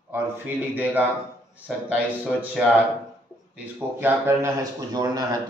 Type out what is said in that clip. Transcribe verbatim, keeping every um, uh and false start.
और फिर लिख देगा सत्ताईस सौ चार। तो इसको क्या करना है, इसको जोड़ना है।